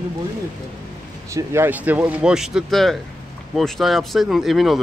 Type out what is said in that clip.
Boyu mu yeter? Ya işte boşluğa yapsaydın emin olur.